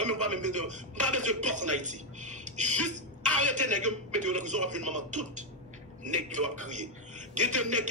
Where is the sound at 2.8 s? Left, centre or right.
Right.